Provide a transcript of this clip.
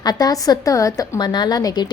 आता सतत मनाला नेगेटिव्ह.